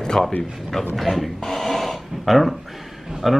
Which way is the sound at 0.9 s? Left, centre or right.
Centre.